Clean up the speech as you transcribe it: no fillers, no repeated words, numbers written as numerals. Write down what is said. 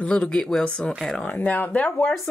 Little get well soon add-on. Now, there were some